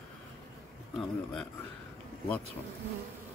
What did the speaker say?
Oh, look at that. Lots of them.